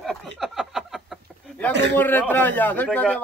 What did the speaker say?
Mira cómo retraya, acércate.